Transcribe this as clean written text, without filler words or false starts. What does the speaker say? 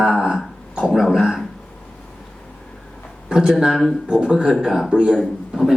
ของเราได้ เพราะฉะนั้นผมก็เคยกราบเรียนพ่อแม่